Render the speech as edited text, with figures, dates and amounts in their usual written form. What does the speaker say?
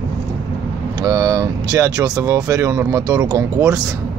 Ceea ce o să vă ofer eu în următorul concurs.